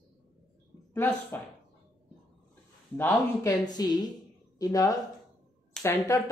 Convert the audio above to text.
plus 5. Now you can see in a center